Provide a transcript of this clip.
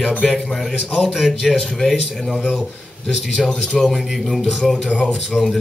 Beck, maar er is altijd jazz geweest en dan wel dus diezelfde stroming die ik noem, de grote hoofdstroom, de